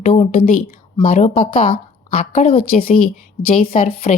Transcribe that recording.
ఉంటుంది. మరోపక్క అక్కడ వచ్చేసి జై సార్ ఫ్రెష్.